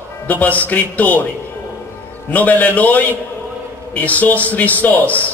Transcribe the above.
După Scripturi. Numele Lui Iisus Hristos.